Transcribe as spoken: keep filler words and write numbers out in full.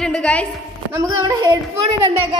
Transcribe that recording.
ഉണ്ട് ഗൈസ്. നമുക്ക് നമ്മുടെ ഹെഡ്ഫോൺ ഇടണ്ടേ?